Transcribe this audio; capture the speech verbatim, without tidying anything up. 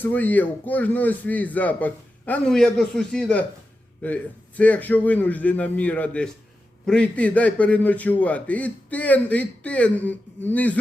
Своє, у кожного свій запах. А ну я до сусіда, е, це якщо винуждена міра десь, прийти, дай переночувати. І те, і те не.